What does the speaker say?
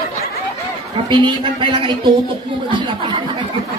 Kapilitan pa lang itutok mo.